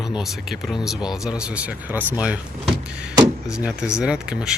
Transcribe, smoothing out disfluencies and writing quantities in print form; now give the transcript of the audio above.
Прогноз, який прогнозували. Зараз ось якраз маю зняти з зарядки машину.